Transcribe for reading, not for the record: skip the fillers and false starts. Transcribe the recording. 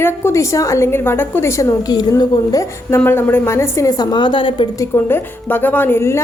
കിഴക്കുദിശ അല്ലെങ്കിൽ വടക്കുദിശ നോക്കി ഇരുന്നു കൊണ്ട് നമ്മൾ നമ്മുടെ മനസ്സിനെ സമാധാനപ്പെടുത്തിക്കൊണ്ട് ഭഗവാൻ എല്ലാ